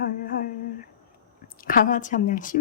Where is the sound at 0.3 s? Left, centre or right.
Left.